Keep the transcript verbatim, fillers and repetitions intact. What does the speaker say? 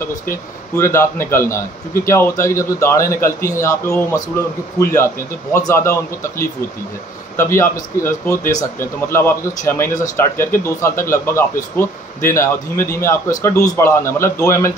तक उसके पूरे दांत निकलना है। क्योंकि क्या होता है कि जब जो दाढ़ें निकलती हैं यहाँ पे वो मसूड़े उनके फूल जाते हैं तो बहुत ज़्यादा उनको तकलीफ़ होती है, तभी आप इसकी इसको दे सकते हैं। तो मतलब आप इसको छः महीने से स्टार्ट करके दो साल तक लगभग आप इसको देना है और धीमे धीमे आपको इसका डोज बढ़ाना है, मतलब दो एम एल।